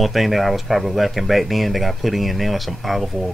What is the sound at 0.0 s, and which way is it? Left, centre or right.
Speech, centre.